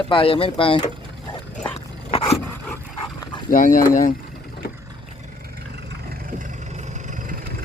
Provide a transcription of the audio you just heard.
ไปยังไม่ได้ไป ยังยังยัง